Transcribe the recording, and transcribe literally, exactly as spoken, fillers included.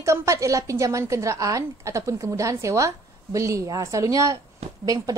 Keempat ialah pinjaman kenderaan ataupun kemudahan sewa beli. Ha, selalunya bank.